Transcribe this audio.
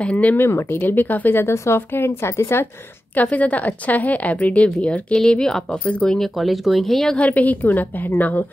पहनने में मटेरियल भी काफ़ी ज़्यादा सॉफ्ट है एंड साथ ही साथ काफ़ी ज़्यादा अच्छा है एवरीडे वेयर के लिए भी। आप ऑफिस गोइंग है, कॉलेज गोइंग है या घर पे ही क्यों ना पहनना हो।